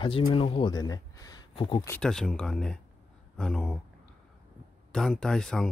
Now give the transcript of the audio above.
初めの方でね、ここ来た瞬間ね、団体さん。